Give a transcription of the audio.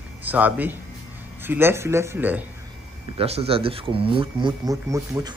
Sabe? Filé, filé, filé. E graças a Deus ficou muito, muito, muito, muito, muito.